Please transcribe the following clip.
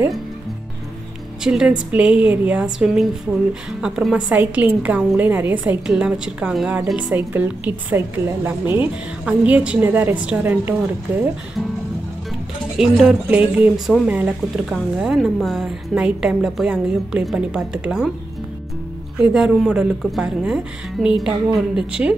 Children's play area, swimming pool, அப்புறமா சைக்கிளிங்க்கு அவங்களே நிறைய சைக்கிள்லாம் வச்சுருக்காங்க. Adult cycle, kids cycle எல்லாமே. அங்கேயே சின்னதாக ரெஸ்டாரண்ட்டும் இருக்குது. இன்டோர் ப்ளே கேம்ஸும் மேலே கொடுத்துருக்காங்க. நம்ம நைட் டைமில் போய் அங்கேயும் ப்ளே பண்ணி பார்த்துக்கலாம். இதுதான் ரூமோட லுக்கு பாருங்கள். நீட்டாகவும் இருந்துச்சு.